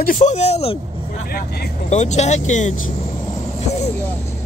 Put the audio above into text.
Onde foi mesmo? Foi bem aqui. Onde é quente?